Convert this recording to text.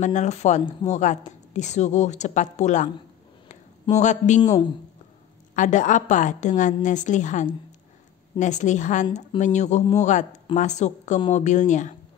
Menelpon Murad, disuruh cepat pulang. Murad bingung, ada apa dengan Neslihan? Neslihan menyuruh Murad masuk ke mobilnya.